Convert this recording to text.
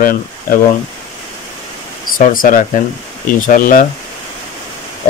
এবং চর্চা রাখেন, ইনশাল্লাহ।